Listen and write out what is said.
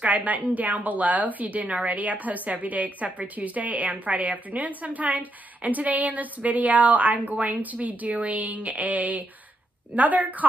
Subscribe button down below if you didn't already. I post every day except for Tuesday and Friday afternoon sometimes. And today in this video, I'm going to be doing another